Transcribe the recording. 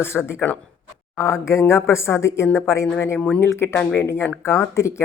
ശ്രദ്ധിക്കണം. ആ ഗംഗാപ്രസാദ് എന്ന് പറയുന്നവനെ മുന്നിൽ കിട്ടാൻ വേണ്ടി ഞാൻ കാത്തിരിക്കുകയാണ്.